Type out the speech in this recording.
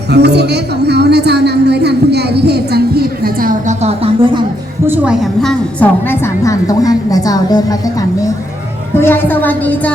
หมู่ 11 ของเฮานะเจ้า นำโดยท่านผู้ใหญ่ดิเทพ จันทิพย์นะเจ้า แล้วก็ตามด้วยท่านผู้ช่วยแหมทั้งสองและสามท่านตรงหั้นนะเจ้า เดินมาด้วยกั๋นนี่ ผู้ใหญ่สวัสดีเจ้